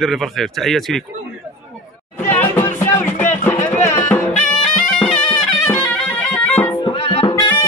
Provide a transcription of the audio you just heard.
يدير في الخير. تحياتي لكم.